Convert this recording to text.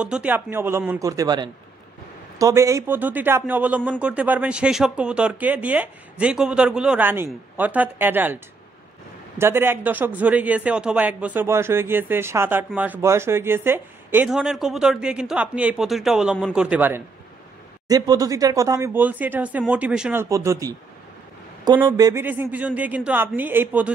পদ্ধতি আপনি অবলম্বন করতে পারেন। তবে এই পদ্ধতিটা আপনি অবলম্বন করতে পারবেন সেই সব কবুতরকে দিয়ে যেই কবুতরগুলো রানিং, অর্থাৎ অ্যাডাল্ট, যাদের এক দশক ঝরে গিয়েছে অথবা এক বছর বয়স হয়ে গিয়েছে, 7-8 মাস বয়স হয়ে গিয়েছে, এই ধরনের কবুতর দিয়ে কিন্তু আপনি এই পদ্ধতিটা অবলম্বন করতে পারেন। যে পদ্ধতিটার কথা আমি বলছি এটা হচ্ছে মোটিভেশনাল পদ্ধতি। কোনো baby racing pigeon দিয়ে কিন্তু আপনি এই পদ্ধতি